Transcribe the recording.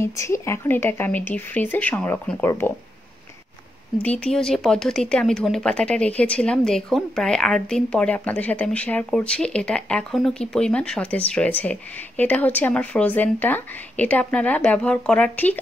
নিচ্ছি। এখন এটাকে আমি ডিপ ফ্রিজে সংরক্ষণ করব। দ্বিতীয় যে পদ্ধতিতে আমি ধনেপাতাটা রেখেছিলাম, দেখুন প্রায় 8 দিন পরে আপনাদের সাথে আমি শেয়ার করছি, এটা এখনও কি পরিমাণ সতেজ রয়েছে। এটা হচ্ছে আমার ফ্রোজেনটা। এটা আপনারা ব্যবহার করার ঠিক